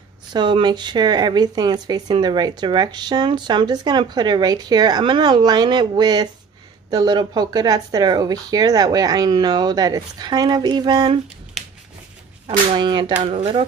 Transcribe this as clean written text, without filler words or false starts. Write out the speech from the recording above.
So make sure everything is facing the right direction. So I'm just going to put it right here. I'm going to align it with the little polka dots that are over here. That way I know that it's kind of even. I'm laying it down a little